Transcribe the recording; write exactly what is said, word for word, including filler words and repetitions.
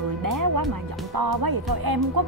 Người bé quá mà giọng to quá vậy thôi em không có.